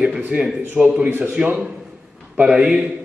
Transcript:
Presidente, su autorización para ir.